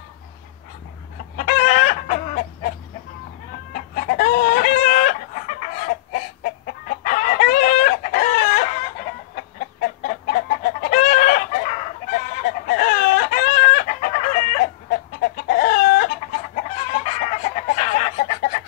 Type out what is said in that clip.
(no speech)